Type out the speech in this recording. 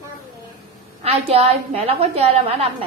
Ai chơi? Mẹ đâu có chơi đâu mà đâm mẹ.